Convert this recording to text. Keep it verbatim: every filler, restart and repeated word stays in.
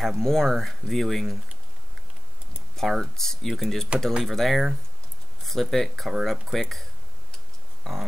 Have more viewing parts, you can just put the lever there, flip it, cover it up quick. Um,